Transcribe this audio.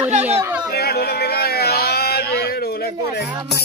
हो रही है।